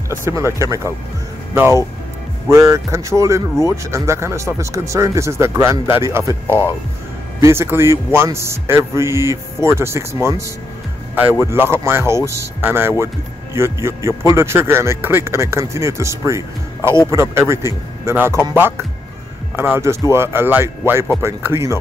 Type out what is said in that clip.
A similar chemical. Now, where controlling roach and that kind of stuff is concerned, this is the granddaddy of it all. Basically, once every 4 to 6 months, I would lock up my house and I would, you pull the trigger and it click and it continue to spray. I open up everything. Then I'll come back and I'll just do a light wipe up and clean up.